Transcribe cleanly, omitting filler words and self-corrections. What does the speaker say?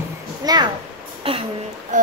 Now,